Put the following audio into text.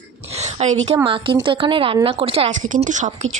আর এদিকে মা কিন্তু এখানে রান্না করছে, আর আজকে কিন্তু সব কিছু।